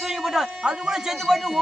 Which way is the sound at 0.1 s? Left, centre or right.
Centre.